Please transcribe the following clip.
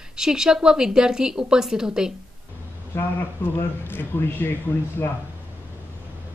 शिक्षक व विद्यार्थी उपस्थित होते. 4 ऑक्टोबर 1919ला.